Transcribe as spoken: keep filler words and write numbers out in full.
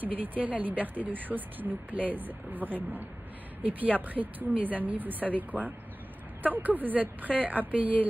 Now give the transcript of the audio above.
La liberté de choses qui nous plaisent vraiment. Et puis après tout, mes amis, vous savez quoi? Tant que vous êtes prêts à payer